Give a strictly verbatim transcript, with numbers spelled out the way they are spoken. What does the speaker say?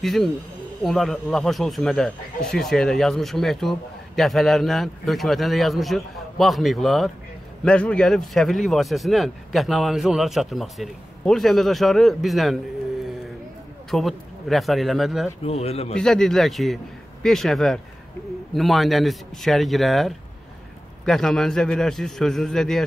Bizim onlar Lafarge Holcimə də, İsveçrəyə də yazmışıq məktub, dəfələrlə, hökumətə də yazmışıq, baxmayıblar. Məcbur gəlib səfirlik vasitəsilə qətnaməmizi onlara çatdırmaq istəyirik. Polis əməkdaşları bizlə e, kobud rəftar eləmədilər. Yox, eləmədilər. Bizə dedilər ki, beş nəfər nümayəndəniz içəri girər, qətnamənizi də verərsiniz, sözünüzü də deyərsiniz.